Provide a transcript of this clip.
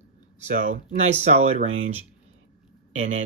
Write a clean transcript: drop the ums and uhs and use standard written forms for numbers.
So nice solid range in it.